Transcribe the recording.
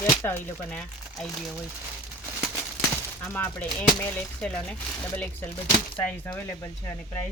પહેરતા હોય એ લોકોને આઈડિયા હોય. આમાં આપણે એમ, એલ, એક્સેલ અને XXL બધી જ સાઇઝ અવેલેબલ છે અને પ્રાઇસ.